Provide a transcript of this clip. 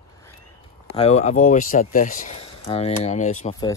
I've always said this. I mean, I know it's my first.